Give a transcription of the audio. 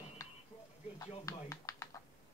Proper good job, mate.